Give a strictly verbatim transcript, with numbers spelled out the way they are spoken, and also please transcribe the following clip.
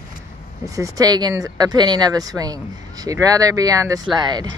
This is Tegan's opinion of a swing. She'd rather be on the slide.